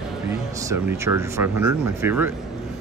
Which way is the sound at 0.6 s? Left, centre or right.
Centre.